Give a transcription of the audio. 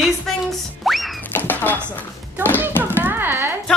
These things, toss them. Don't make a mess.